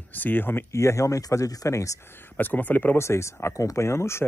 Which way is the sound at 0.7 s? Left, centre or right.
Left.